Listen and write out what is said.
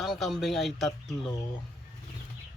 Ang kambing ay tatlo.